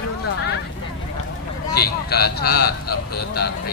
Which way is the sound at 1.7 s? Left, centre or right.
Left.